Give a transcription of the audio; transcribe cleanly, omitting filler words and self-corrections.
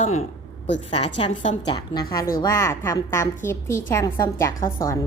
ปรึกษาช่างซ่อมจักรนะคะ หรือว่าทำตามคลิปที่ช่างซ่อมจักรเขาสอน